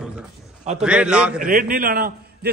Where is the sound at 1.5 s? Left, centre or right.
Right.